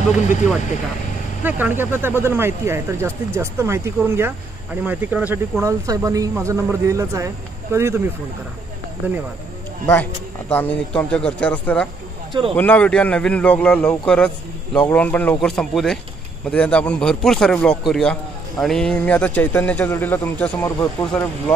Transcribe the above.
बघून भीती वाटते का? नाही, कारण की आपल्याला त्याबद्दल माहिती आहे. तर जास्तीत जास्त माहिती करून घ्या आणि माहिती करण्यासाठी कुणाल साहेबांनी माझा नंबर दिलेलाच आहे, कधीही तुम्ही फोन करा. धन्यवाद. बाय. आता आम्ही निघतो आमच्या घरच्या रस्त्याला. चलो. पुन्हा भेटूया नवीन ब्लॉगला लवकरच. लॉकडाऊन पण लवकर संपू दे, मग त्याच्यानंतर आपण भरपूर सारे ब्लॉग करूया. आणि मी आता चैतन्याच्या जोडीला तुमच्यासमोर भरपूर सारे ब्लॉग.